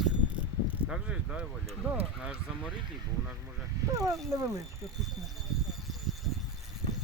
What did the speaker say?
Так же ж, да, Валерій? Да. Надо ж заморити, бо вона ж може. Та невеличке, тут.